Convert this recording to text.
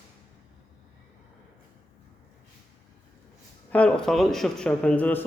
Hər otağın işıq düşən pəncərəsi.